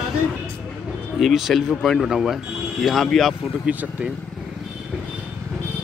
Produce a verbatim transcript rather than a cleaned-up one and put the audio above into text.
ये भी selfie point बना हुआ है, यहाँ भी आप फ़ोटो खींच सकते हैं।